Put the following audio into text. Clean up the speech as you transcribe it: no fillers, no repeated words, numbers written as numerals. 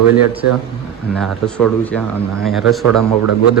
Toilet છે અને આ રસોડું છે અને અહીંયા રસોડામાં આપણે ગોદડા.